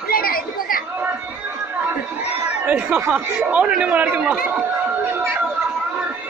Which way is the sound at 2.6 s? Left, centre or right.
Centre.